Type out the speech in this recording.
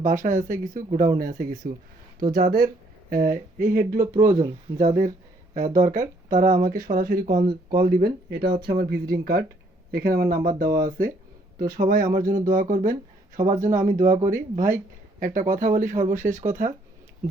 বাসায় আছে কিছু, গোডাউনে আছে কিছু। তো যাদের এই হেডগুলো প্রয়োজন, যাদের দরকার, তারা আমাকে সরাসরি কল দিবেন। এটা হচ্ছে আমার ভিজিটিং কার্ড, এখানে আমার নাম্বার দেওয়া আছে। তো সবাই আমার জন্য দোয়া করবেন, সবার জন্য আমি দোয়া করি। ভাই একটা কথা বলি, সর্বশেষ কথা।